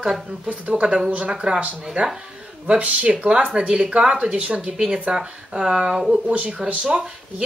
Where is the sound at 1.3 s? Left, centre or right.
Right.